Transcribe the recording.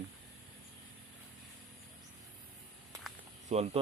ส่วนต้น